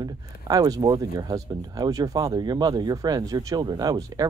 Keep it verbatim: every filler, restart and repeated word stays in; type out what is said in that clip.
I was more than your husband. I was your father, your mother, your friends, your children. I was everything.